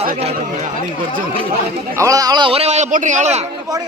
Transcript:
அவ்வளோதான், அவ்வளோதான். ஒரே வாயில போட்டுருங்க, அவ்வளோதான்.